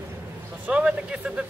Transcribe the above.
Ну що ви такі сидите?